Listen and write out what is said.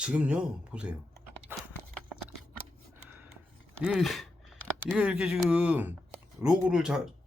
지금요, 보세요. 이거 이렇게 지금 로고를.